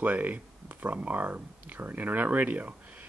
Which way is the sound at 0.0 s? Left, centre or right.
Right.